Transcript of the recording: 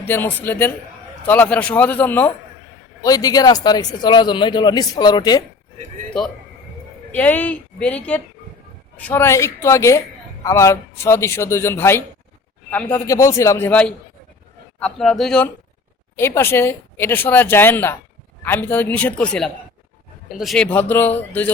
মুসল্লিদের চলাফেরা সহজের জন্য ওই দিকে রাস্তা রেখেছে চলার জন্য, এটা হলো নিচফালা রোডে। তো এই ব্যারিকেড সরায় একটু আগে আমার সদস্য দুইজন ভাই, আমি তাদেরকে বলছিলাম যে ভাই আপনারা দুইজন এই পাশে এটা সরায় যায়েন না, আমি তাদেরকে নিষেধ করছিলাম, কিন্তু সেই ভদ্র দুইজন।